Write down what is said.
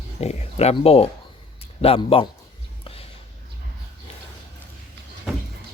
นี่แรมโบ้ ด้ามบ้อง